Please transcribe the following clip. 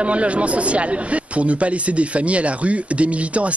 De logement social. Pour ne pas laisser des familles à la rue, des militants.